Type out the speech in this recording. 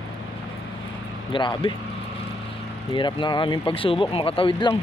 Grabe. Hirap ng aming pagsubok, makatawid lang.